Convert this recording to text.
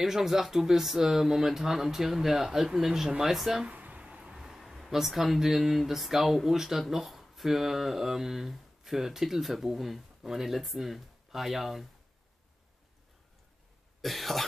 Eben schon gesagt, du bist momentan amtierender alpenländischer Meister. Was kann denn das GAU Ohlstadt noch für Titel verbuchen in den letzten paar Jahren? Ja,